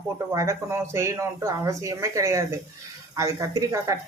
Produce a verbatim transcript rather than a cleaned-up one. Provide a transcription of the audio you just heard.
போட்டு வதக்கணும் செய்யணுன்ட்டு அவசியமே கிடையாது. அது கத்திரிக்காய் கட்.